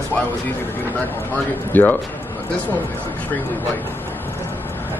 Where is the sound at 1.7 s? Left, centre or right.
Left.